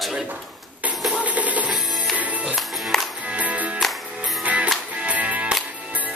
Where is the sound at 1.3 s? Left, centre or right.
Right.